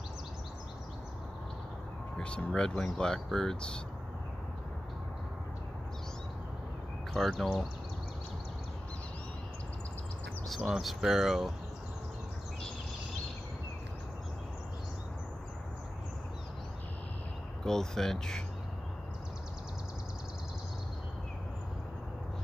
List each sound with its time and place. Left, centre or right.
2.1 s vehicle: centre
2.5 s speech: centre
7.2 s speech: centre
10.7 s speech: centre
17.6 s speech: centre